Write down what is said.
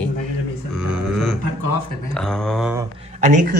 ตรงนั้นก็จะมีสนามพัตต์กอล์ฟเห็นไหม อ๋อ อันนี้คือ